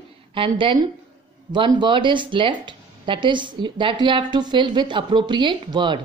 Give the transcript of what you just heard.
And then one word is left, that is that you have to fill with appropriate word.